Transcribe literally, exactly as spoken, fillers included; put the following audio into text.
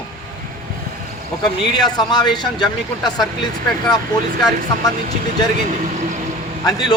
ఒక మీడియా సమావేశం Jammikunta circle inspector of police గారికి సంబంధించింది జరిగింది. అందులో.